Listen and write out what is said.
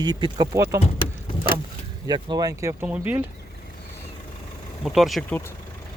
Її під капотом, там як новенький автомобіль. Моторчик тут.